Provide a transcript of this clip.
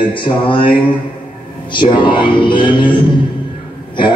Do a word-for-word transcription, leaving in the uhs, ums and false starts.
Time, John Lennon.